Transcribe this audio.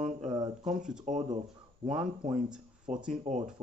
It comes with odd of 1.14 odd for.